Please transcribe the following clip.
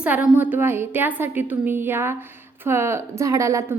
सारं महत्त्व आहे. त्यासाठी तुम्ही या झाडाला.